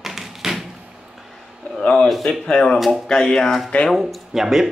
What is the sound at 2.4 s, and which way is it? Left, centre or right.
Speech, left.